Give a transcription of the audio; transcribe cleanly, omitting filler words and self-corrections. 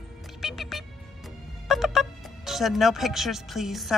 Beep, beep, beep, beep. Beep, beep, beep. She said, no pictures, please.